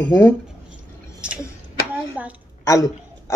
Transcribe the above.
आलु।